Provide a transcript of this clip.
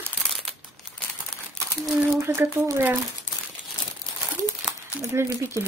Уже готовые. Для любителей.